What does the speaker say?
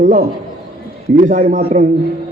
ఈసారి మాత్రం.